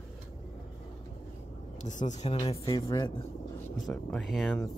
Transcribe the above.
This one's kind of my favorite. With my hands.